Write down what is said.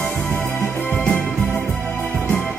(no speech)